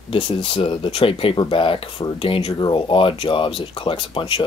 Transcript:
This is the trade paperback for Danger Girl Oddjobs. It collects a bunch